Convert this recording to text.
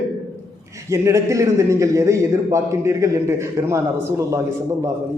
என்னிடத்தில் இருந்து நீங்கள் எதை எதிர்பார்க்கின்றீர்கள் என்று பெருமானார் ரசூலுல்லாஹி ஸல்லல்லாஹு அலைஹி.